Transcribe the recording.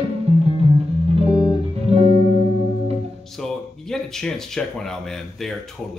So you get a chance, check one out, man. They are totally